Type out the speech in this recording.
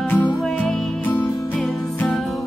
Way, there's a